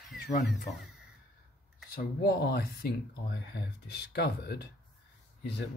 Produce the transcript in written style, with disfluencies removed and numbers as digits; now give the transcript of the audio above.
It's running fine. So what I think I have discovered is that